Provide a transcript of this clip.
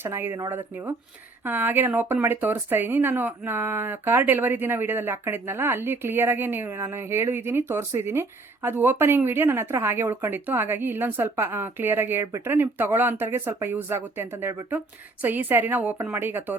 ಚೆನ್ನಾಗಿದೆ ನೋಡೋದಕ್ಕೆ ನೀವು. ಹಾಗೆ ನಾನು ಓಪನ್ ಮಾಡಿ ತೋರಿಸ್ತಾ ಇದ್ದೀನಿ. ನಾನು ಕಾರ್ ಡೆಲಿವರಿ ದಿನ ವೀಡಿಯೋದಲ್ಲಿ ಹಾಕೊಂಡಿದ್ನಲ್ಲ, ಅಲ್ಲಿ ಕ್ಲಿಯರಾಗಿ ನೀವು ನಾನು ಹೇಳಿದ್ದೀನಿ, ತೋರಿಸಿದ್ದೀನಿ. ಅದು ಓಪನಿಂಗ್ ವಿಡಿಯೋ ನನ್ನ ಹತ್ರ ಹಾಗೆ ಉಳ್ಕೊಂಡಿತ್ತು. ಹಾಗಾಗಿ ಇಲ್ಲೊಂದು ಸ್ವಲ್ಪ ಕ್ಲಿಯರಾಗಿ ಹೇಳ್ಬಿಟ್ರೆ ನಿಮ್ಗೆ ತಗೊಳ್ಳೋ ಅಂಥವ್ರಿಗೆ ಸ್ವಲ್ಪ ಯೂಸ್ ಆಗುತ್ತೆ ಅಂತಂದು ಹೇಳ್ಬಿಟ್ಟು, ಸೊ ಈ ಸ್ಯಾರಿನ ಓಪನ್ ಮಾಡಿ ಈಗ.